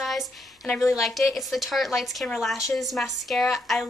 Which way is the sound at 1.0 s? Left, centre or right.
Centre.